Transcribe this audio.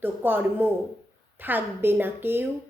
কর্ম, থাকবে না কেউ।